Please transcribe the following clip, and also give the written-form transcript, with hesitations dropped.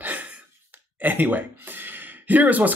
Anyway, here is what's